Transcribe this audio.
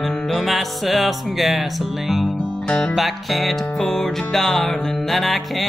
And do myself some gasoline. If I can't afford you, darling, then I can't.